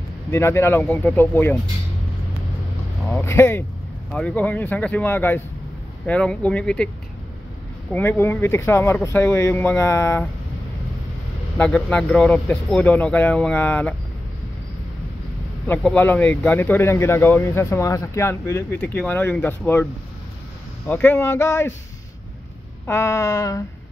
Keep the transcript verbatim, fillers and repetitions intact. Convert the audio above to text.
Hindi natin alam kung totoo po yun. Okay. Sabi ko minsan kasi mga guys, merong pumipitik. Kung may pumipitik sa Marcos Highway, yung mga nag nagro-road test po doon, o kaya yung mga nagpapalamig, ganito rin ang ginagawa minsan sa mga sasakyan, pinipitik yung ano, yung dashboard. Okay mga guys. Ah.